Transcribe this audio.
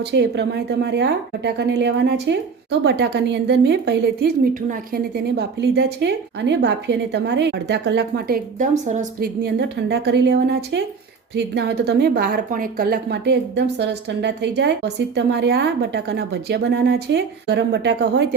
છે એ પ્રમાણે તમારે આ બટાકાને લેવાના છે. તો બટાકાની અંદર મેં પહેલેથી જ મીઠું નાખી અને તેને બાફી લીધા છે અને બાફી અને તમારે અડધા કલાક માટે એકદમ સરસ ફ્રીજની અંદર ઠંડા કરી લેવાના છે. ફ્રીજ ના હોય તો તમે બહાર પણ 1 કલાક માટે એકદમ સરસ ઠંડા થઈ જાય પછી જ તમારે આ બટાકાના ભજીયા બનાવવાના છે. ગરમ બટાકા હોય.